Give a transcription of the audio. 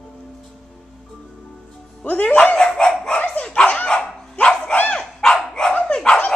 Well, there he is. There's that cat. There's the cat. Oh my